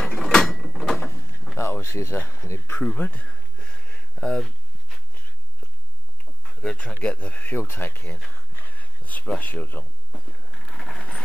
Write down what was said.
That obviously is an improvement. I'm going to try and get the fuel tank in and splash shields on.